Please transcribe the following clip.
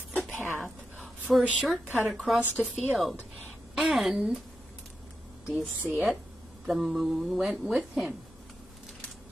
The path for a shortcut across the field, and do you see it? The moon went with him.